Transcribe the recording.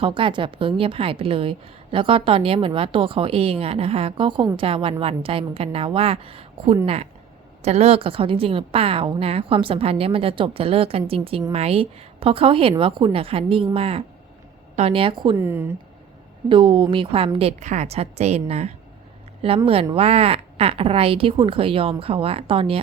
เขาก็อาจจะแบบเออเงียบหายไปเลย แล้วก็ตอนนี้เหมือนว่าตัวเขาเองอะนะคะ ก็คงจะหวั่นๆใจเหมือนกันนะว่าคุณน่ะ จะเลิกกับเขาจริง ๆ หรือเปล่านะ ความสัมพันธ์เนี้ยมันจะจบจะเลิกกันจริงๆไหม เพราะเขาเห็นว่าคุณนะคะนิ่งมาก ตอนนี้คุณ ดูมีความเด็ดขาดชัดเจนนะ แล้วเหมือนว่าอะไรที่คุณเคยยอมเขาอะตอนนี้